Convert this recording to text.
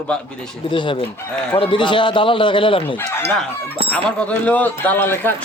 বিদেশে। বিদেশে যাবেন। হ্যাঁ। পরে বিদেশে দালাল টাকা লাভ নেই। না, আমার কথা হলো দালালে খাক।